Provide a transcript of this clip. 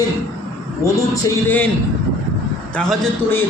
ஒது செய்தேன், தஹஜ்ஜுடைய.